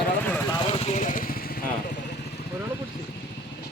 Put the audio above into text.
ആ.